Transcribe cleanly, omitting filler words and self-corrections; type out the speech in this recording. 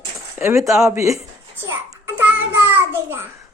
Evet abi.